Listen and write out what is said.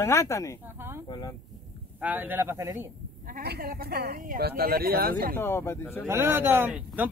Don Anthony. Ajá. Ah, el de la pastelería. Ajá, el de la pastelería. Pastelería Anthony. Saludos, don.